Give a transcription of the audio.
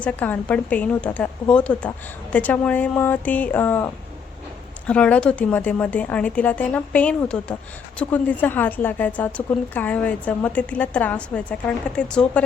कान पण पेन होत होता. त्याच्यामुळे मग ती रडत होती मध्ये मध्ये आणि तिला ते ना पेन होत होतं. चुकून तिचा हात लागायचा, चुकून काय व्हायचं, मग ते तिला त्रास व्हायचा, कारण का ते जोपर्यंत.